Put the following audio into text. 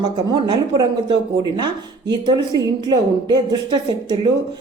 నమ్మకము. నలుపు రంగుతో కూడిన ఈ తులసి ఇంట్లో ఉంటే దుష్ట శక్తులు